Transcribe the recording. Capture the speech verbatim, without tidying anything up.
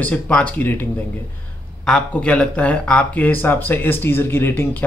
से पाँच की रेटिंग देंगे। आपको क्या लगता है, आपके हिसाब से इस टीजर की रेटिंग क्या?